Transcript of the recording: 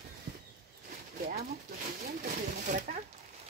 Veamos lo siguiente que viene por acá.